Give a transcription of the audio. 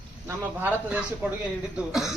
ನಮ್ಮ ಭಾರತ ದೇಶ ಕೊಡುಗೆ ನೀಡಿದ್ದು.